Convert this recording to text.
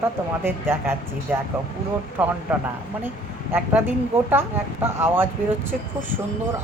তোমাদের দেখাচ্ছি, দেখো পুরো ঠনঠনা, মানে একটা দিন গোটা একটা আওয়াজ বেরোচ্ছে, খুব সুন্দর।